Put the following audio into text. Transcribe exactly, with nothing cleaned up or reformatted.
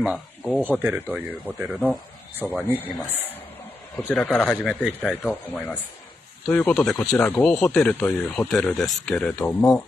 今、ゴーホテルというホテルのそばにいます。こちらから始めていきたいと思います。ということで、こちらゴーホテルというホテルですけれども、